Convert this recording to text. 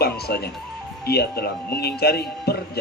Bangsanya. Ia telah mengingkari perjanjian.